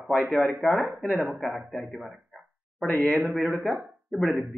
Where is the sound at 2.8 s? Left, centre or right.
Left.